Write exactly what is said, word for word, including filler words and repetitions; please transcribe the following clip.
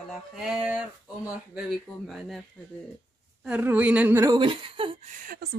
على خير ومرحبا بكم معنا في هذه الروينه المرونة.